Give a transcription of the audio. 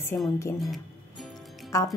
मुमकिन है। आप।